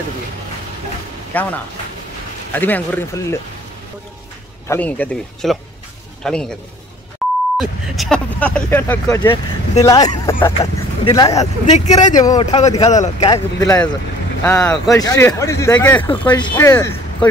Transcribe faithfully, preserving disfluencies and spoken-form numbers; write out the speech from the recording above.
क्या होना आदमी अंगूर फुल उठा लेंगे कहते भी, चलो उठा लेंगे कहते। चपालियो नको जे दिलाया दिलाया दिख रहे जो वो उठा को दिखा दो क्या दिलाया सो। हाँ खुश देखे खुश।